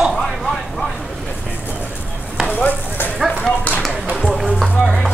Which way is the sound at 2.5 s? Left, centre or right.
Left.